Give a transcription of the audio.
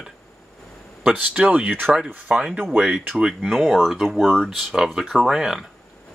But still you try to find a way to ignore the words of the Quran.